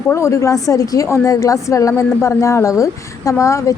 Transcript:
അപ്പോൾ ഒരു ഗ്ലാസ് അരിക്ക് 1.5 ഗ്ലാസ് വെള്ളം എന്ന് പറഞ്ഞ അളവ് നമ്മൾ.